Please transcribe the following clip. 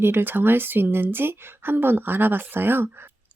정할 수 있는지 한번 알아봤어요.